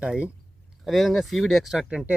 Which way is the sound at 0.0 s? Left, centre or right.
Centre.